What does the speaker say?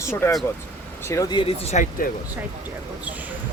100 টাকা গজ, সেটাও দিয়ে দিচ্ছি 60 টাকা গজ। 60 টাকা গজ।